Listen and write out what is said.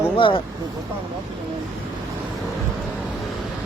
ผมว่า ถูกต้องแล้วเป็นยังไง